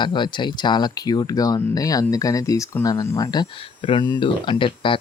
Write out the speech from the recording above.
వచ్చాయి. చాలా క్యూట్గా ఉంది, అందుకనే తీసుకున్నాను అనమాట. రెండు అంటే ప్యాక్.